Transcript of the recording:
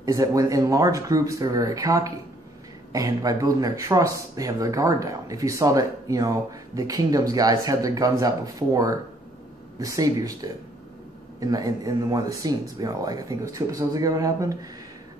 Is that when in large groups, they're very cocky. And by building their trust, they have their guard down. If you saw that, you know, the Kingdoms guys had their guns out before the Saviors did in one of the scenes, you know, like I think it was 2 episodes ago it happened.